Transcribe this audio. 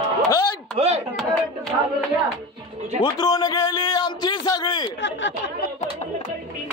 उतरून गेली आमची सगळी.